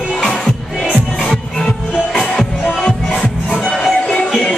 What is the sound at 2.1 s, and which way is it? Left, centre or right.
Music, centre.